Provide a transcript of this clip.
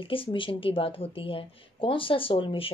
किस मिशन की बात होती है, कौन सा सोल मिशन?